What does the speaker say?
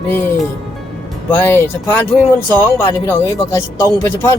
นี่ ไปสะพานภูมิพล2บาทนี่พี่น้องเอ้ยบอกกตรงไปสะพาน